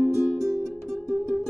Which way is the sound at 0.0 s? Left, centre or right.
Centre.